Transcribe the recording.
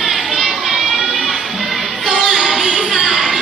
สวัสดีค่ะ